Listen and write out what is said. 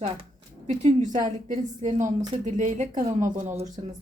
Bütün güzelliklerin sizlerin olması dileğiyle kanalıma abone olursanız.